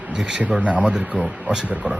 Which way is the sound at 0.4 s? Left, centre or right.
Right.